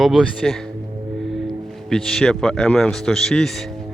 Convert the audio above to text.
Області. Підщепа ММ106.